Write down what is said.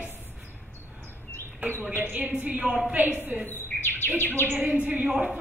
It will get into your faces. It will get into your